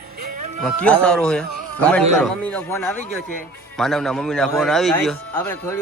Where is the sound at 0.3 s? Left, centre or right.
Right.